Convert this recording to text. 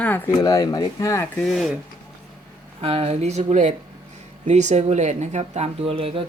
5 คืออะไร หมายเลข 5 คือrecirculate นะครับ ตามตัวเลยก็